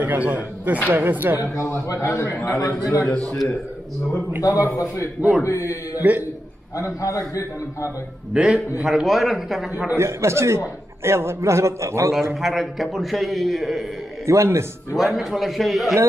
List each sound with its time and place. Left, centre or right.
0.0 s a man's voice: right
1.9 s a man's voice: left
2.6 s a man's voice: left
3.1 s a man's voice: left
4.4 s a man's voice: left
4.7 s a man's voice: left
5.9 s speech: right
6.8 s a man's voice: left
8.3 s a man's voice: centre
9.9 s a man's voice: right
12.4 s a man's voice: centre
14.2 s a man's voice: right
15.0 s a man's voice: centre